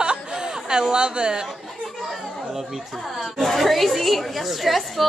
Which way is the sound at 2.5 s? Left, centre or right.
Centre.